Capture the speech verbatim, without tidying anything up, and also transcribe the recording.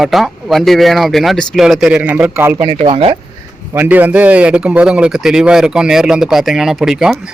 மாவட்டம். வண்டி வேணும் அப்படின்னா டிஸ்பிளேவில் தெரியிற நம்பருக்கு கால் பண்ணிவிட்டு வாங்க. வண்டி வந்து எடுக்கும்போது உங்களுக்கு தெளிவாக இருக்கும். நேரில் வந்து பார்த்தீங்கன்னா பிடிக்கும்.